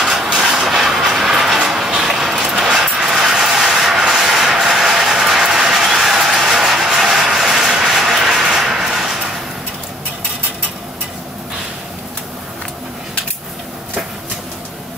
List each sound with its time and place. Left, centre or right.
0.0 s train: centre
2.0 s vehicle: centre
3.1 s rub: centre